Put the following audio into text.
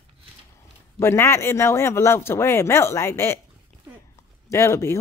But not in no envelope to where it melt like that. That'll be